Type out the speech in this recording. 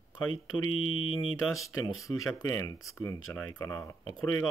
買い取りに出しても数百円つくんじゃないかな。これが。